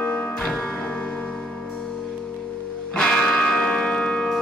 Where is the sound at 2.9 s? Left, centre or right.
Centre.